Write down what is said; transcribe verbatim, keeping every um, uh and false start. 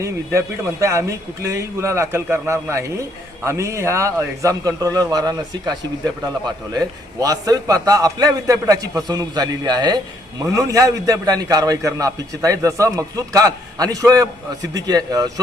विद्यापीठ म्हणताय आम्ही कुठलेही गुन्हा दाखल करणार नाही, आम्ही ह्या एक्झाम कंट्रोलर वाराणसी काशी विद्यापीठाला पाठवलंय. वास्तविक पाहता आपल्या विद्यापीठाची फसवणूक झालेली आहे, म्हणून ह्या विद्यापीठाने कारवाई करणं अपेक्षित आहे. जसं मकसूद खान आणि शोएब सिद्दीकी.